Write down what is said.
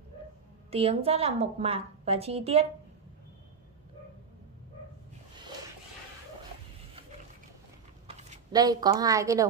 Tiếng rất là mộc mạc và chi tiết. Đây có hai cái đồng.